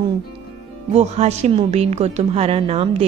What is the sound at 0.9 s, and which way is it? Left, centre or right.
A woman's voice, centre.